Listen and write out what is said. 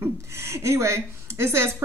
Anyway, it says,